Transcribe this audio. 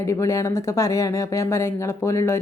അടിപൊളിയാണെന്നൊക്കെ പറയാണ്. അപ്പോൾ ഞാൻ പറയാം, നിങ്ങളെപ്പോലുള്ളവർ.